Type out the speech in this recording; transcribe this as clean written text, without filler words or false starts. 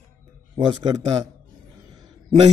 वास करता। नहीं।